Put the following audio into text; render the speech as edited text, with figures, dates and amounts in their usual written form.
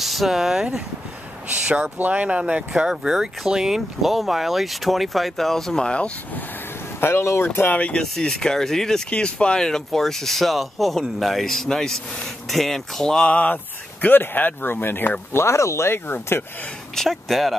Side, sharp line on that car, very clean, low mileage, 25,000 miles. I don't know where Tommy gets these cars. He just keeps finding them for us to sell. Oh, nice, nice tan cloth. Good headroom in here. A lot of leg room too. Check that out.